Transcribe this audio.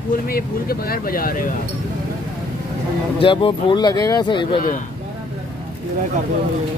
फूल में ये फूल के बगैर बजा रहे हो आप। जब वो फूल लगेगा सही बजे।